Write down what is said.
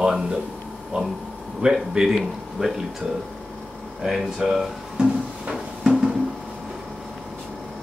On wet bedding, wet litter, and.